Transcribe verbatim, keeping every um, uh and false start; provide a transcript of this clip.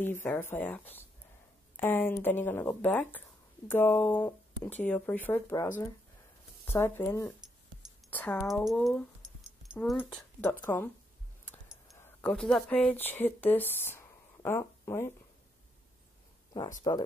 Verify apps. And then you're gonna go back, go into your preferred browser, type in towelroot dot com, go to that page, hit this, oh wait, no, I spelled it.